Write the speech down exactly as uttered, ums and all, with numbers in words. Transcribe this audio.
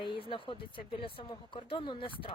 І знаходиться біля самого кордону, не страшно.